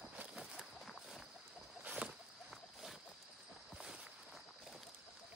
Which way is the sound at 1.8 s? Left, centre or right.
Centre.